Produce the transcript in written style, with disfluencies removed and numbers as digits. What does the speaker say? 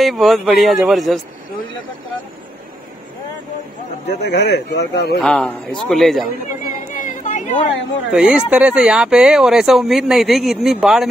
बहुत बढ़िया, जबरदस्त। अब जाते घर है। हाँ, इसको ले जाओ। तो इस तरह से यहाँ पे, और ऐसा उम्मीद नहीं थी कि इतनी बाढ़।